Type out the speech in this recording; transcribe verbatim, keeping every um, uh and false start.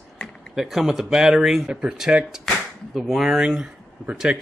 that come with the battery that protect the wiring and protect